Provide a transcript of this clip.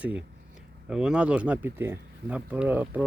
Вона должна піти. На.